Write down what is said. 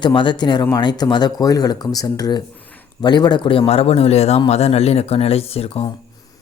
மதத்தினரும் அனைத்து மத கோயில்களுக்கும் சென்று வழிபடக்கூடிய மரபணுவிலே தான் மத நல்லிணக்கம் நிலைச்சிருக்கும்.